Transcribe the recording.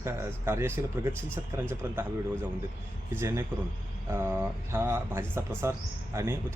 कार्यशील प्रगतशील शेतकऱ्यांच्यापर्यंत हा व्हिडिओ जाऊन देत की जेणेकरून ह्या भाजीचा प्रसार आणि.